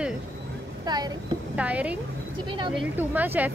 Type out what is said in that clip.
Tiring. Tiring. A little too much.